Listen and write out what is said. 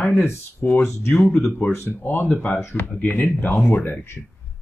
Minus force due to the person on the parachute, again in downward direction.